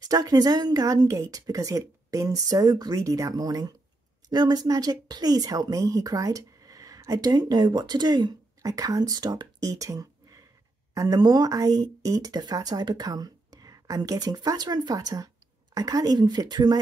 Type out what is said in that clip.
Stuck in his own garden gate because he had been so greedy that morning. "Little Miss Magic, please help me," he cried. "I don't know what to do. I can't stop eating. And the more I eat, the fatter I become. I'm getting fatter and fatter. I can't even fit through my